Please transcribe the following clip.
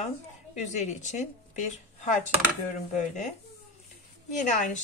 Üzeri için bir harç yapıyorum böyle. Yine aynı.